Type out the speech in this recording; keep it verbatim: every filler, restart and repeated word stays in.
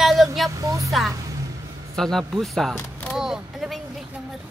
Tagalog niya pusa. Sana pusa. Oo. Ano ba English ng mata?